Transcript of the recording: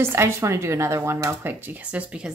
I just want to do another one real quick because